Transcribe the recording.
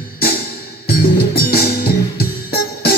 (no speech)